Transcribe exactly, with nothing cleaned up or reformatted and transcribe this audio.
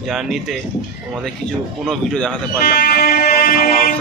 জার্নিতে তোমাদের কিছু কোনো ভিডিও দেখাতে পারলাম না।